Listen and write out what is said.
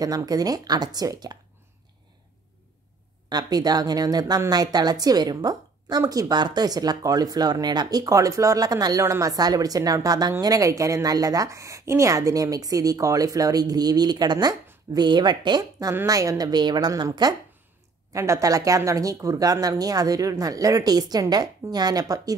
നമുക്കിതിനെ അടച്ച് വയ്ക്കാം. അപ്പം ഇതങ്ങനെ ഒന്ന് നന്നായി തിളച്ച് വരുമ്പോൾ നമുക്ക് ഈ വറുത്ത് വെച്ചിട്ടുള്ള കോളിഫ്ലവറിനെ ഇടാം. ഈ കോളിഫ്ലവറിലൊക്കെ നല്ലോണം മസാല പിടിച്ചിട്ടുണ്ടാവും കേട്ടോ, അതങ്ങനെ കഴിക്കാനും നല്ലതാണ്. ഇനി അതിനെ മിക്സ് ചെയ്ത് ഈ കോളിഫ്ലവർ ഈ ഗ്രേവിയിൽ കിടന്ന് വേവട്ടെ. നന്നായി ഒന്ന് വേവണം നമുക്ക്. കണ്ടോ, തിളയ്ക്കാൻ തുടങ്ങി, കുറുകാൻ തുടങ്ങി. അതൊരു നല്ലൊരു ടേസ്റ്റ് ഉണ്ട്. ഞാനപ്പോൾ.